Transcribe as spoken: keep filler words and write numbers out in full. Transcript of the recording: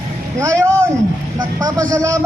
Ngayon, nagpapasalamat.